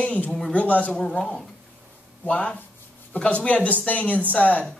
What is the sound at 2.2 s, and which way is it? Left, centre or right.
Speech, left.